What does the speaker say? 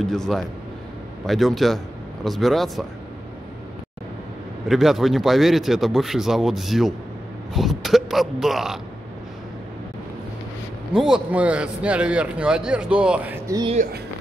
Дизайн. Пойдемте разбираться. Ребят, вы не поверите, это бывший завод ЗИЛ. Вот это да! Ну вот, мы сняли верхнюю одежду и